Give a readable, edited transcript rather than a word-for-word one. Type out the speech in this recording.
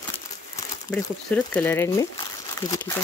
बड़े खूबसूरत कलर है इनमें, ये देखिएगा।